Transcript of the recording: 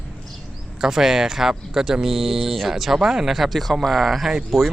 กาแฟครับก็จะมีชาวบ้านนะครับที่เข้ามาให้ปุ๋ย